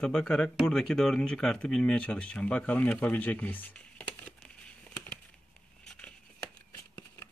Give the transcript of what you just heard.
Bakarak buradaki dördüncü kartı bilmeye çalışacağım. Bakalım yapabilecek miyiz?